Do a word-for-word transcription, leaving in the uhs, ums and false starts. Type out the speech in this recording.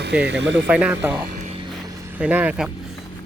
โอเค เดี๋ยวมาดูไฟหน้าต่อ ไฟหน้าครับ